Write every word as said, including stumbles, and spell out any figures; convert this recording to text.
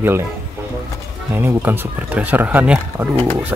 Nih. Nah, ini bukan Super Treasure Hunt ya. Aduh,